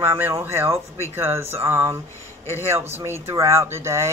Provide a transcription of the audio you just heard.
My mental health, because it helps me throughout the day.